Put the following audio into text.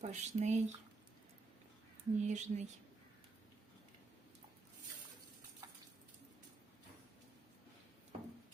Пашний, ніжний.